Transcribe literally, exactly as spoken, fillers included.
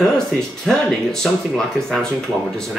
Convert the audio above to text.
Earth is turning at something like a thousand kilometers an